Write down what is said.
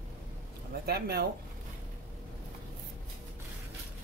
I let that melt.